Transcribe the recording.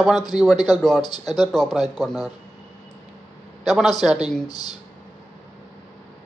Tap on the three vertical dots at the top right corner. Tap on the settings.